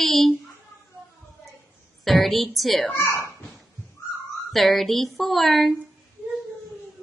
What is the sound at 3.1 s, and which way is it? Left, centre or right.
Speech, left.